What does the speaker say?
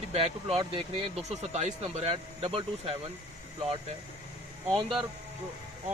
Back plot देख रहे हैं, 227 नंबर है, 227 प्लॉट है। On the.